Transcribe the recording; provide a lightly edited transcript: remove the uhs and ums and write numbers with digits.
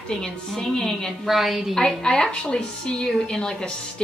Acting and singing and writing. I actually see you in like a